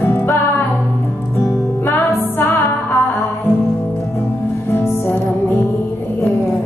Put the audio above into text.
By my side. Said I need you.